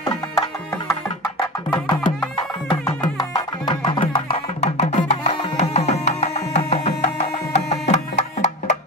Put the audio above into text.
(no speech)